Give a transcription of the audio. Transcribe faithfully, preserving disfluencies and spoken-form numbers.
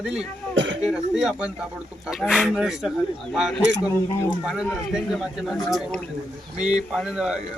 दिली, ते रस्ते आपण ताबडतोब तातडीने ते करून घेऊ. पाणंद रस्त्यांच्या माध्यमातून करून मी पाणंद.